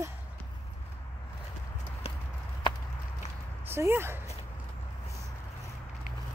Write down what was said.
So yeah.